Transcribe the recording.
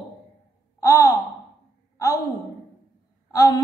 औ, अम।